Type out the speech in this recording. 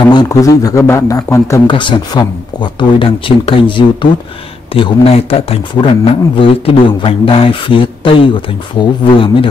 Cảm ơn quý vị và các bạn đã quan tâm các sản phẩm của tôi đăng trên kênh YouTube. Thì hôm nay tại thành phố Đà Nẵng, với cái đường vành đai phía tây của thành phố vừa mới được.